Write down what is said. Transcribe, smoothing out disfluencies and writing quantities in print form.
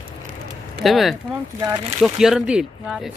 Değil mi? Yapamam ki yarın. Yok, yarın değil. Yarın.